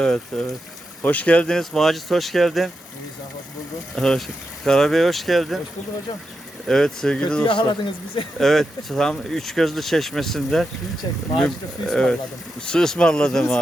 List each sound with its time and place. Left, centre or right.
0.0 s speech: centre
1.0 s speech: left; by 2.6 s centre
3.9 s speech: centre
6.7 s speech: centre
7.5 s a man's voice: left
8.4 s speech: centre